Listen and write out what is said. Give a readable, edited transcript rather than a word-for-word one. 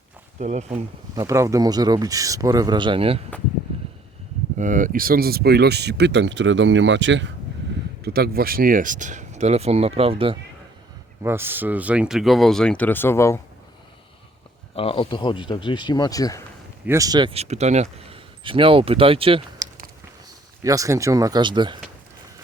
Telefon naprawdę może robić spore wrażenie. I sądząc po ilości pytań, które do mnie macie, to tak właśnie jest. Telefon naprawdę Was zaintrygował, zainteresował, a o to chodzi. Także jeśli macie jeszcze jakieś pytania, śmiało pytajcie. Ja z chęcią na każde.